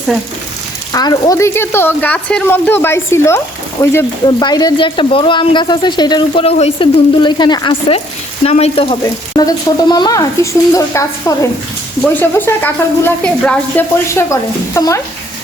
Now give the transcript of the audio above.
আর ওদিকে তো গাছের মধ্যেও বাইছিল, ওই যে বাইরের যে একটা বড় আম গাছ আছে সেটার উপরেও হয়েছে, ধুন্দুল এখানে আছে, নামাইতে হবে। আমাদের ছোট মামা কি সুন্দর কাজ করে, বসে বসে কাঁঠালগুলাকে ব্রাশ দিয়ে পরিষ্কার করে। সময়।